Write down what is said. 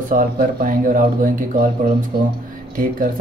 Solve कर पाएंगे और आउटगोइंग की कॉल प्रॉब्लम्स को ठीक कर।